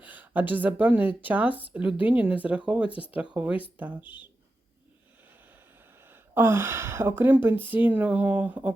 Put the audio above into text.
Адже за певний час людині не зараховується страховий стаж. Окрім пенсійного.